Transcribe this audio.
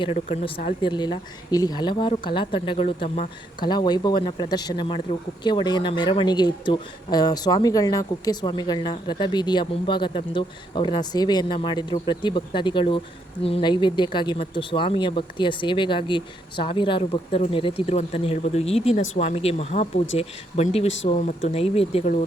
ಎರಡು ಕಣ್ಣು ಸಾಲ್ತಿರಲಿಲ್ಲ. ಇಲ್ಲಿ ಹಲವಾರು ಕಲಾ ತಂಡಗಳು ತಮ್ಮ ಕಲಾ ವೈಭವವನ್ನು ಪ್ರದರ್ಶನ ಮಾಡಿದ್ರು. ಕುಕ್ಕೆ ಒಡೆಯನ ಮೆರವಣಿಗೆ ಇತ್ತು. ಸ್ವಾಮಿಗಳನ್ನ, ಕುಕ್ಕೆ ಸ್ವಾಮಿಗಳನ್ನ ರಥಬೀದಿಯ ಮುಂಭಾಗ ತಂದು ಅವ್ರನ್ನ ಸೇವೆಯನ್ನು ಮಾಡಿದರು. ಪ್ರತಿ ಭಕ್ತಾದಿಗಳು ನೈವೇದ್ಯಕ್ಕಾಗಿ ಮತ್ತು ಸ್ವಾಮಿಯ ಭಕ್ತಿಯ ಸೇವೆಗಾಗಿ ಸಾವಿರಾರು ಭಕ್ತರು ನೆರೆದಿದ್ರು ಅಂತಲೇ ಹೇಳ್ಬೋದು. ಈ ದಿನ ಸ್ವಾಮಿಗೆ ಮಹಾಪೂಜೆ, ಬಂಡಿ ಉತ್ಸವ ಮತ್ತು ನೈವೇದ್ಯಗಳು.